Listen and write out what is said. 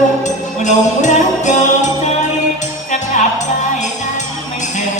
หลงรักเกินใจ จะกลับได้นั้นไม่เจอ